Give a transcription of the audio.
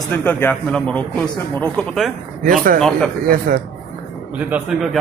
दिन का गैप मिला मोरक्को से। मोरक्को पता है? Yes sir. North Africa. Yes sir. मुझे 10 दिन का।